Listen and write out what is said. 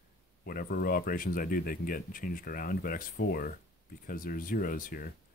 Whatever row operations I do, they can get changed around, but x4, because there's zeros here,